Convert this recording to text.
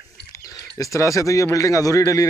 इस तरह से तो ये बिल्डिंग अधूरी डली।